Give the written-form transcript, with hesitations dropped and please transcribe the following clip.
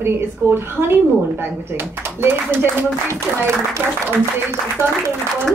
Is called Honeymoon Banqueting. Ladies and gentlemen, please can I request on stage Santa Rupal.